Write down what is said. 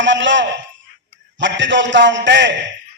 గ్రామంలో మట్టి తోలుతా ఉంటే